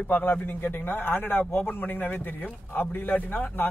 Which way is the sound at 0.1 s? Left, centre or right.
Left.